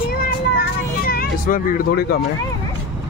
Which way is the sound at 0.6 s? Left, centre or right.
Left.